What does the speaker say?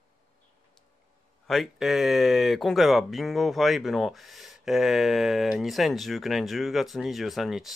はい、今回はビンゴ5の、2019年10月23日。